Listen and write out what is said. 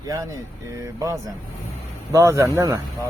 Yani bazen. Bazen değil mi?